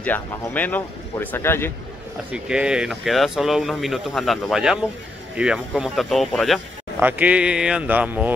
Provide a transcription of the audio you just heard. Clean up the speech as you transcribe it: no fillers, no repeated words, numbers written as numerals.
Allá, más o menos, por esa calle. Así que nos queda solo unos minutos andando. Vayamos y veamos cómo está todo por allá. Aquí andamos.